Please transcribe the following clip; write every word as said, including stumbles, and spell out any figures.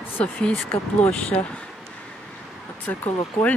Софійська площа. Це колокольня.